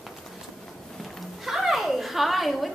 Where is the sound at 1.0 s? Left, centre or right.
Centre.